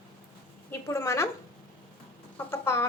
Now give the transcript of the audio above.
ఇప్పుడు మనం ఒక పావు.